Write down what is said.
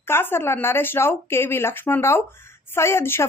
Kasarla Naresh Rao, KV Lakshmanarao, Syed.